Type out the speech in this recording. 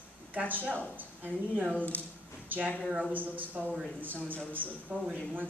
got shelved. And you know, Jagger always looks forward and so-and-so always looks forward, and one